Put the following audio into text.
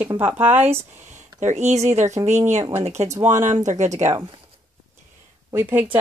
Chicken pot pies. They're easy, they're convenient. When the kids want them, they're good to go. We picked